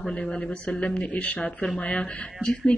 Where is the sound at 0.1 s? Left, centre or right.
Left.